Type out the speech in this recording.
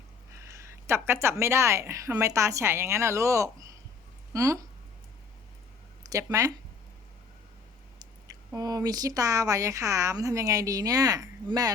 จับก็จับไม่ได้ทำไมตาแฉะอย่างนั้นอ่ะลูก หืม เจ็บไหม โอ้มีขี้ตาว่ะยายขามทำยังไงดีเนี่ยแม่